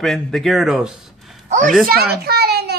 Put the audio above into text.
The Gyarados. Oh, and this time, card in